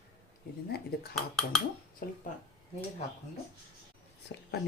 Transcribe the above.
ಇದನ್ನು ಇದಕ್ಕೆ ಹಾಕ್ಕೊಂಡು ಸ್ವಲ್ಪ ನೀರು ಹಾಕ್ಕೊಂಡು ಸ್ವಲ್ಪ.